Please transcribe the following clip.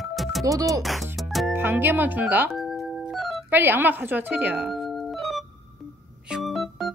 너도 반 개만 준다. 빨리 양말 가져와, 체리야.